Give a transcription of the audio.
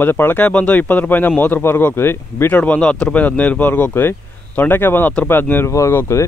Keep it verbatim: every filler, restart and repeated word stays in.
ಮತ್ತು ಪಳಕಾಯಿ ಬಂದು ಇಪ್ಪತ್ತು ರೂಪಾಯಿಂದ ಮೂವತ್ತು ರೂಪಾಯಿವರೆಗೂ ಹೋಗ್ತದೆ. ಬೀಟ್ರೋಟ್ ಬಂದು ಹತ್ತು ರೂಪಾಯಿಂದ ಹದಿನೈದು ರೂಪಾಯಿವರೆಗೂ ಹೋಗ್ತದೆ. ತೊಂಡೆಕಾಯಿ ಬಂದು ಹತ್ತು ರೂಪಾಯಿ ಹದಿನೈದು ರೂಪಾಯಿವರೆಗೂ ಹೋಗ್ತದೆ.